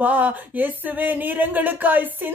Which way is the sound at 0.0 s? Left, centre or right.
Right.